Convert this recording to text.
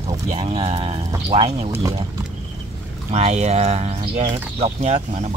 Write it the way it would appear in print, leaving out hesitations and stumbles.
Thuộc dạng quái nha quý vị ơi. Mai cái gốc nhớt mà nó.